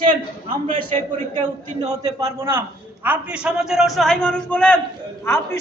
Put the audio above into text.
আমরা সেই পরীক্ষায় উত্তীর্ণ হতে পারবো না। আপনি সমাজের অসহায় মানুষ বলেন, আপনি।